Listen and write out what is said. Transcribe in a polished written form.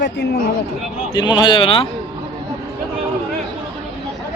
3 মণ হবে তো। 3 মণ হয়ে যাবে না?